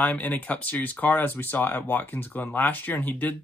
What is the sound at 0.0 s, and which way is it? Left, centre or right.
Speech, left.